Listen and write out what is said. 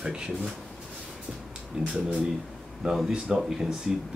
Infection internally. Now this dog, you can see.